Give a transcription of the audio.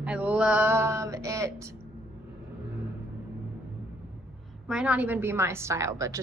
I love it. Might not even be my style, but just